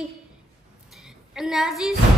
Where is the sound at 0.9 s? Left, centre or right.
Centre.